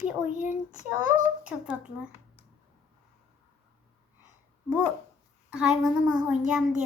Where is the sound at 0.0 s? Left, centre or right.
Centre.